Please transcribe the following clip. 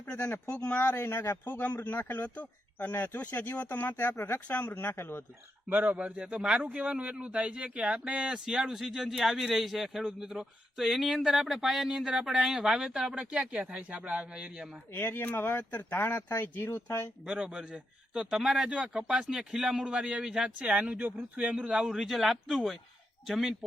આપણે તેને ફૂગમાં આ રહી નાખે ફૂગ અમૃત નાખેલું હતું અને ચૂસિયા જીવાતો માટે આપણે રક્ષા અમૃત નાખેલું હતું. બરોબર છે. તો મારું કહેવાનું એટલું થાય છે કે આપણે શિયાળુ સિઝન જે આવી રહી છે ખેડૂત મિત્રો, તો એની અંદર આપણે પાયાની અંદર આપણે અહીંયા વાવેતર આપણે ક્યાં ક્યાં થાય છે આપણા આ એરિયામાં? એરિયામાં વાવેતર ધાણા થાય, જીરું થાય. બરોબર છે. તો તમારા જો આ કપાસની આ ખીલા મૂળવાળી એવી જાત છે, આનું જો પૃથ્વી અમૃત આવું રિઝલ્ટ આપતું હોય જમીન.